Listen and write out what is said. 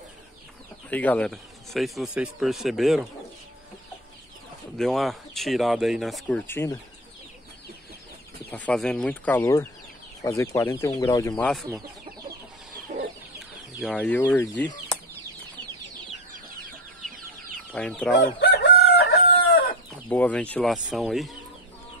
Aí, galera, não sei se vocês perceberam, deu uma tirada aí nas cortinas, que tá fazendo muito calor, fazer 41 graus de máxima. E aí eu ergui pra entrar uma boa ventilação aí.